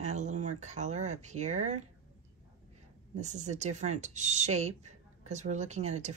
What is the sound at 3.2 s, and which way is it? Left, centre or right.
Speech, right.